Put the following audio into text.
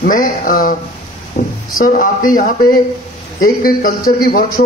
मैं सर आपके यहाँ पे एक कल्चर की वर्कशॉप।